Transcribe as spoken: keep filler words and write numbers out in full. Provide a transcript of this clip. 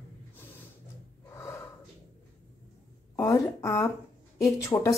और आप एक छोटा।